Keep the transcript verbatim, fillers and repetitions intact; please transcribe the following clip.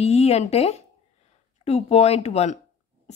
అంటే two point one.